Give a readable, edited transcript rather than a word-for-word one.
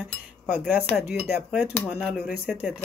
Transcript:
Par grâce à Dieu, d'après tout, maintenant, le recette est très